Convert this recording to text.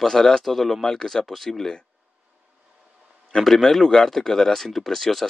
Pasarás todo lo mal que sea posible. En primer lugar, te quedarás sin tu preciosa